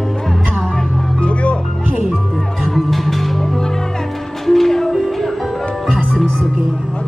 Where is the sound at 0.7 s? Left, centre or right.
Left.